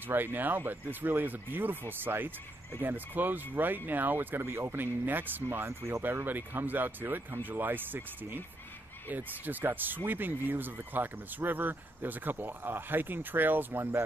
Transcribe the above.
Right now, but this really is a beautiful site. Again, it's closed right now. It's going to be opening next month. We hope everybody comes out to it come July 16th. It's just got sweeping views of the Clackamas River. There's a couple hiking trails, one back